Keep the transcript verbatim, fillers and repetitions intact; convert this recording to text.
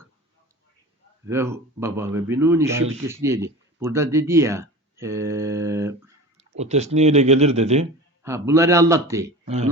Ve baba ve binun işi bir tesniyedi. Burada dedi ya e, O tesniye ile gelir dedi. Ha, bunları anlattı. Evet.